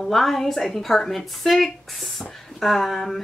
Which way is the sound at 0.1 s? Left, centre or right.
Centre.